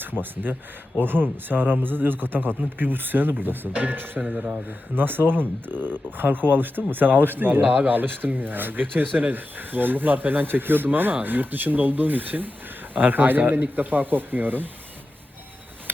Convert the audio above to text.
Çıkmasın diye. Orhun, sen aramızda Yozgat'tan kalktın, 1,5 senedir buradasın. 1,5 senedir abi. Nasıl Orhun? Harkov'a alıştın mı? Sen alıştın ya. Vallahi abi alıştım ya. Geçen sene zorluklar falan çekiyordum ama yurt dışında olduğum için Arkadaşlar ailemden ilk defa kopmuyorum.